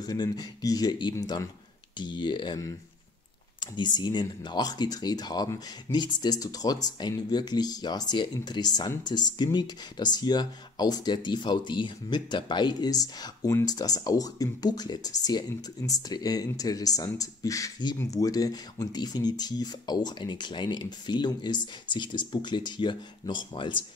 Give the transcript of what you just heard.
Die hier eben dann die Szenen nachgedreht haben. Nichtsdestotrotz ein wirklich, ja, sehr interessantes Gimmick, das hier auf der DVD mit dabei ist und das auch im Booklet sehr interessant beschrieben wurde und definitiv auch eine kleine Empfehlung ist, sich das Booklet hier nochmals